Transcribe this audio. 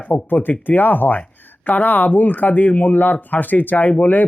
প্রতিক্রিয়া হয়। তারা আবুল কাদির মোল্লার ফাঁসি চাই বলে।